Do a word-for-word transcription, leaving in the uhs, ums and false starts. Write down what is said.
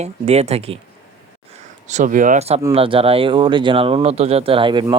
দিয়ে থাকি। So viewers, আপনারা যারা এই অরিজিনাল উন্নত জাতের হাইব্রিড।